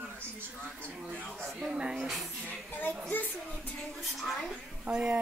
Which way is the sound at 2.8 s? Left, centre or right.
Left.